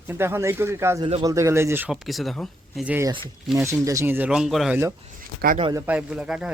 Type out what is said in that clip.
কিন্তু এখন এইটুকুই কাজ হলো বলতে গেলে। এই যে সব কিছু দেখো, এই যে এই আছে ম্যাচিং ট্যাচিং, এই যে রং করা হইলো, কাটা হইলো, পাইপগুলো কাটা।